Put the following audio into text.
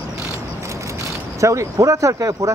자, 우리 볼하트 할까요?